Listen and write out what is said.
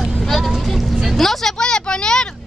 No se puede poner.